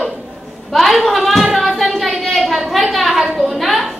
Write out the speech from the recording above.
Bulb हमार रोशन कर दे घर घर का हर कोना।